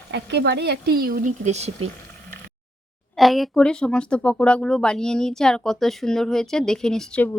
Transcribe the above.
একেবারেই একটি unique recipe. এক এক করে সমস্ত পকোড়াগুলো বানিয়ে নিয়েছে, আর কত সুন্দর হয়েছে দেখে নিশ্চয়ই।